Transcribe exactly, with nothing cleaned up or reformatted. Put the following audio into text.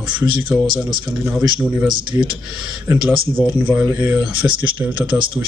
Physiker aus einer skandinavischen Universität entlassen worden, weil er festgestellt hat, dass durch